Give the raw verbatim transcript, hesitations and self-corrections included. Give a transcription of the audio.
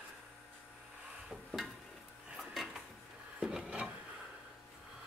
(no speech)